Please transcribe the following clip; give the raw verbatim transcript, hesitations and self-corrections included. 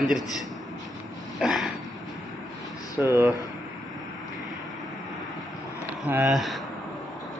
வந்துருச்சு. ஸோ.